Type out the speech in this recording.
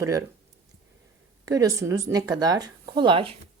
Görüyorsunuz ne kadar kolay.